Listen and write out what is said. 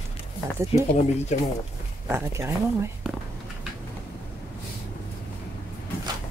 Bah, Je vais prendre un médicament. Bah, carrément, ouais.